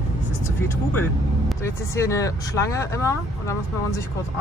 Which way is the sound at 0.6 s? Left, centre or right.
Centre.